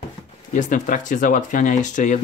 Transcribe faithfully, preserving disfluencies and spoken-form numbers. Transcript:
Jestem w trakcie załatwiania jeszcze jednej.